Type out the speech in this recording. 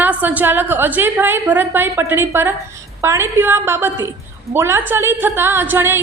સંચાલક અજયભાઈ ભરતભાઈ પટણી પર પાણી પીવા બાબતે બોલાચાલી થતા અજાણ્યા.